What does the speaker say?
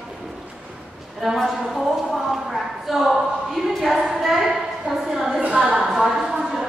And I want you to hold the ball and practice. So even yesterday, come stand on this sideline. So I just want you to